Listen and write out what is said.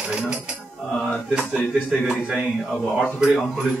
होइन। त्यस्तै गरी चाहिँ अब अर्थोपेडिक अङ्कोलोजी।